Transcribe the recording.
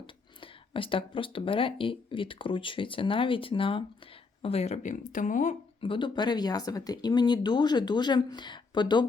Ось так просто бере і відкручується навіть на виробі. Тому буду перев'язувати. І мені дуже-дуже подобається.